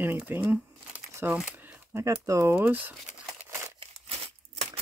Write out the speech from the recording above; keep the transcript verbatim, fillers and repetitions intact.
Anything. So I got those.